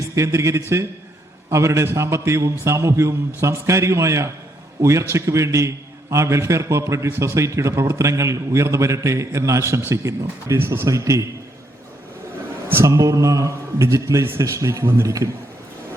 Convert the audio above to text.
കേന്ദ്രീകരിച്ച് അവരുടെ സാമ്പത്തികവും സാമൂഹികവും സാംസ്കാരികവുമായ ഉയർച്ചയ്ക്ക് വേണ്ടി ആ വെൽഫെയർ കോഓപ്പറേറ്റീവ് സൊസൈറ്റിയുടെ പ്രവർത്തനങ്ങൾ ഉയർന്നു വരട്ടെ എന്ന് ആശംസിക്കുന്നു. ഈ സൊസൈറ്റി സമ്പൂർണ്ണ ഡിജിറ്റലൈസേഷനിലേക്ക് വന്നിരിക്കുന്നു.